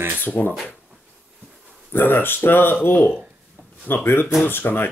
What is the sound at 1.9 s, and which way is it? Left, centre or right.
Speech, left.